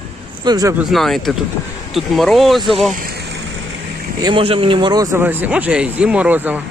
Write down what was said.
Ви вже знаєте, тут морозиво. І може мені морозиво, може, я і з'їм морозиво.